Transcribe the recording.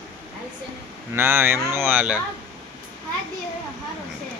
ના, એમ નો હાલે. હા, હારો છે.